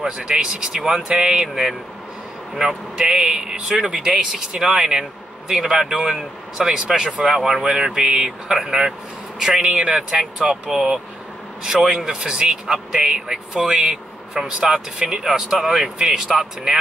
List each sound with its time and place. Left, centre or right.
0.0 s speech: centre
16.3 s speech: centre